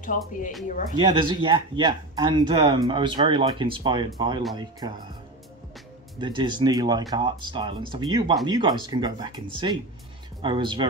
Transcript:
Zootopia era. Yeah, yeah. And I was very like inspired by like the Disney like art style and stuff. You guys can go back and see. I was very